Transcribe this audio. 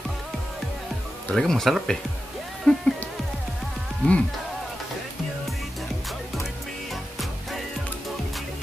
Talagang masarap eh.